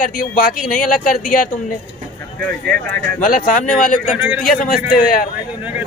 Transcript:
कर दिया, बाकी नहीं अलग कर दिया तुमने। मतलब सामने वाले को तुम चूतिया समझते हो यार।